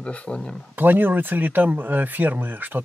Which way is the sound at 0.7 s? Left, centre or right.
Right.